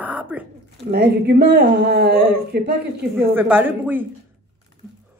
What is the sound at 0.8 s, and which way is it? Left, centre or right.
Speech, right.